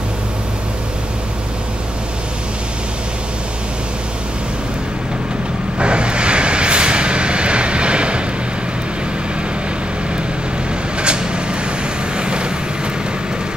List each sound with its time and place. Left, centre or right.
5.8 s vehicle: right
11.0 s vehicle: right